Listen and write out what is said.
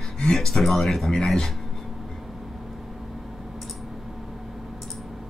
Esto le va a doler también a él.